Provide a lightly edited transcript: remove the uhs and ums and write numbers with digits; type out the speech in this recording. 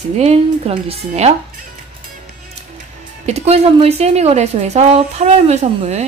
그런 뉴스네요. 비트코인 선물 CME 거래소에서 8월물 선물